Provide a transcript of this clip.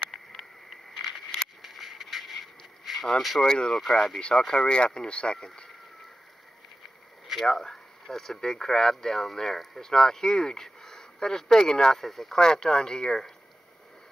I'm sorry, little crabbies. I'll cover you up in a second. Yeah, that's a big crab down there. It's not huge, but it's big enough if it clamped onto your